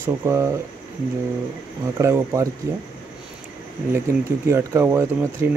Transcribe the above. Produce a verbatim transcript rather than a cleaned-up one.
सौ का जो आंकड़ा है वो पार किया, लेकिन क्योंकि अटका हुआ है तो मैं थ्री।